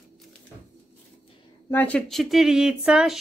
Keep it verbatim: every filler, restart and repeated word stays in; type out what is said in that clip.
Значит, четыре яйца.